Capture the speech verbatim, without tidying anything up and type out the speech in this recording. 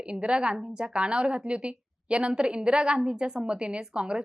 इंदिरा गांधींच्या कानावर घातली होती. यानंतर इंदिरा गांधींच्या संमतीनेच काँग्रेस.